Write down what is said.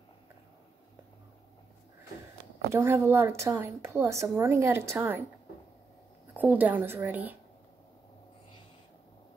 I don't have a lot of time. Plus, I'm running out of time. The cooldown is ready.